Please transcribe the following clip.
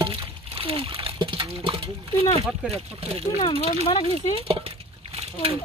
তুই না ফট করে ফট করে। তুই না মারাক নিছি।